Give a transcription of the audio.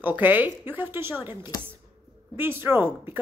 Okay? You have to show them this. Be strong, because